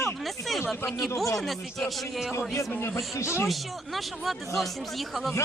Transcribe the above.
Носила б і буду носити, якщо я його візьму. Тому що наша влада зовсім з'їхала з